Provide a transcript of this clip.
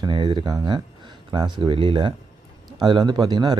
எழுதியிருக்காங்க கிளாஸுக்கு வெளியில். அதில் வந்து பார்த்திங்கன்னா.